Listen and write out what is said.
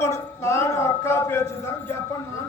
நான் அக்கா பேச்சு தான் கேட்பேன். நான்.